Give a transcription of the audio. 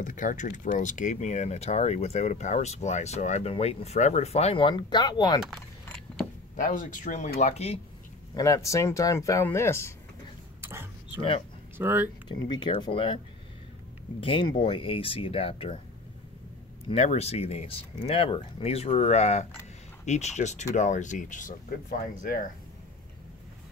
The Cartridge Bros gave me an Atari without a power supply, so I've been waiting forever to find one. Got one! That was extremely lucky. And at the same time found this. Sorry. Yeah. Sorry. Can you be careful there? Game Boy AC adapter. Never see these. Never. These were each just $2 each, so good finds there.